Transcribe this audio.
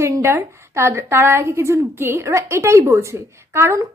Gender, তারা এক একজন গে, ওরা এটাই বোঝে। কারণ।